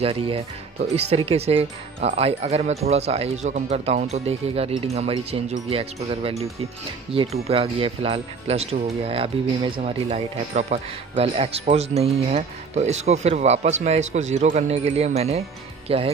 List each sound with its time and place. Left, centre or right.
0.0 s speech: right